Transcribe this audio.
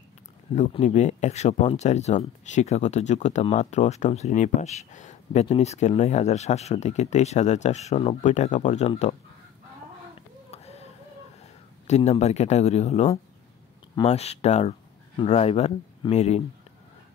লোক নিবে 150 জন। শিক্ষাগত যোগ্যতা মাত্র অষ্টম শ্রেণী পাস। বেতন স্কেল ৯,৭০০ থেকে ২৩,৪৯০ টাকা পর্যন্ত। ৩ নম্বর ক্যাটাগরি হলো master driver marine.